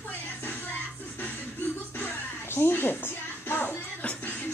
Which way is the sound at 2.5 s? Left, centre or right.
Left.